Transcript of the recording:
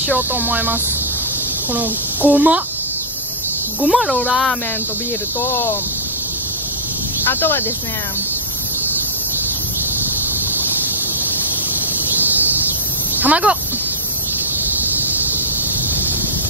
しようと思います。このごまのラーメンとビールと、あとはですね、卵。